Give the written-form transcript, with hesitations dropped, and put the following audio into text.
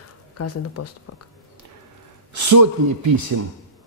Kazneni postupak? Сотни писем.